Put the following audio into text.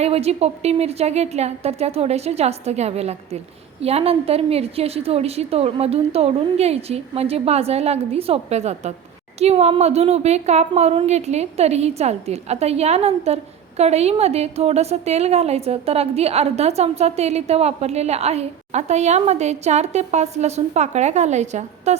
ऐवजी पोपटी मिरच्या घेतल्या तर त्या थोड्याशा जास्त घ्याव्या लागतील. यानंतर मिरची अशी थोडीशी मधून तोडून घ्यायची, म्हणजे भाजायला अगदी सोप्या जातात, किंवा मधून उभे काप मारून घेतले तरीही चालतील. आता यानंतर कढईमध्ये थोडंसं तेल घालायचं, तर अगदी अर्धा चमचा तेल इथं वापरलेलं आहे. आता यामध्ये 4 ते 5 लसूण पाकळ्या घालायच्या.